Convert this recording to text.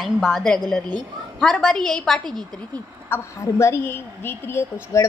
बाद रेगुलरली हर बार यही पार्टी जीत रही थी। अब हर बार यही जीत रही है, कुछ गड़बड़।